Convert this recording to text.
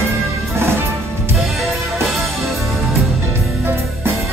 (no speech)